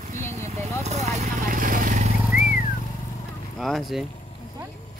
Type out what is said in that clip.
Y en el del otro hay una mariposa. Ah, sí.